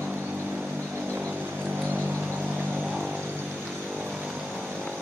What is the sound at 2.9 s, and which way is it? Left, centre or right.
Vehicle, centre.